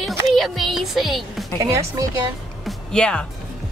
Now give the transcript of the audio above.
Really amazing. Can you ask me again? Yeah.